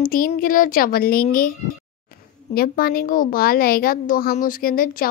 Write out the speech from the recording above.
3 kilo चावल लेंगे। जब पानी को उबाल आएगा तो हम उसके अंदर चावल।